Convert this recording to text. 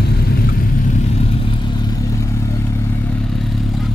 (no speech)